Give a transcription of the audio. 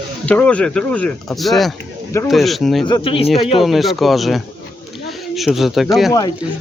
Друже, друже. А це друже, теж за 300 я ніхто не тебе скаже, що це таке. Давайте.